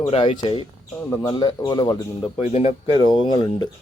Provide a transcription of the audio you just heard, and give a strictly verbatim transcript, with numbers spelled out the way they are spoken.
ഒരാഴ്ചയായി. അതുകൊണ്ട് നല്ല പോലെ വളരുന്നുണ്ട്. അപ്പോൾ ഇതിനൊക്കെ രോഗങ്ങളുണ്ട്.